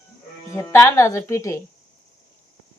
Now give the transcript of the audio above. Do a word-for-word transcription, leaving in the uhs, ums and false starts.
हे तांदळाचं पीठ आहे.